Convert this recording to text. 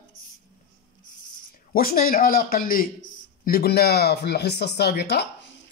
وشنو هي العلاقة اللي قلنا في الحصة السابقة؟